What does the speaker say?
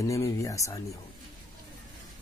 में भी आसानी होगी।